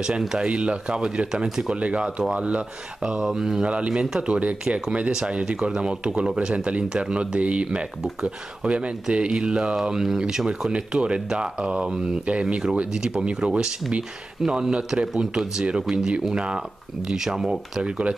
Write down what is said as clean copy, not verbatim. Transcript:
Presenta il cavo direttamente collegato all'alimentatore, che come design ricorda molto quello presente all'interno dei MacBook. Ovviamente diciamo, il connettore è di tipo micro USB, non 3.0, quindi una, diciamo, tra virgolette,